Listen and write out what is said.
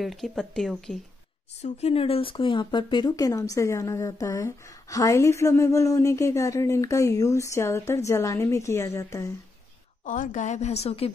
पेड़ की पत्तियों की। सूखे नीडल्स को यहाँ पर पेरू के नाम से जाना जाता है। हाईली फ्लेमेबल होने के कारण इनका यूज ज़्यादातर जलाने में किया जाता है और गाय भैंसों के।